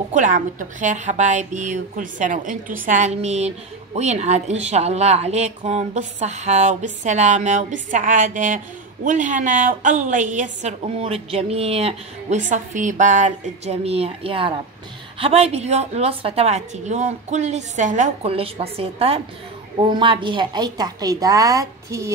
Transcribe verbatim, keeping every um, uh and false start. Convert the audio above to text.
وكل عام وأنتم بخير حبايبي، وكل سنة وأنتم سالمين، وينعاد إن شاء الله عليكم بالصحة وبالسلامة وبالسعادة والهنا، والله ييسر أمور الجميع ويصفي بال الجميع يا رب. حبايبي اليوم الوصفة تبعتي اليوم كلش سهلة وكلش بسيطة وما بيها أي تعقيدات. هي.